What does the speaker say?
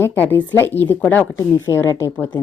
కర్రీస్లో ఇది కూడా ఒకటి మీ ఫేవరెట్ అయిపోతుంది.